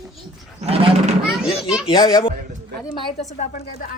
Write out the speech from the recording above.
या या. आधी माहित असतं तर आपण काय तर.